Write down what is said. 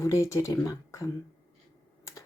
우레지리만큼.